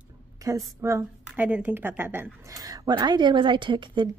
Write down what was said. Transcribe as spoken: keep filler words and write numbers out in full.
'Cause, well, I didn't think about that then. What I did was I took the